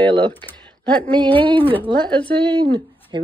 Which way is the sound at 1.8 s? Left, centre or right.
Centre.